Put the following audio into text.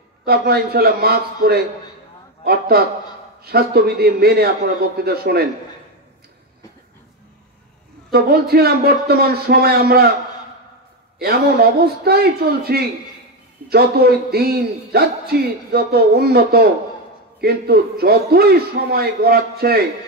তো আপনারা ইনশাআল্লাহ মাস্ক পরে অর্থাৎ স্বাস্থ্যবিধি মেনে আপনারা বক্তৃতা শোনেন। তো বলছিলাম, বর্তমান সময় আমরা এমন অবস্থায় চলছি, যতই দিন যাচ্ছি যত উন্নত, কিন্তু যতই সময় গড়াচ্ছে।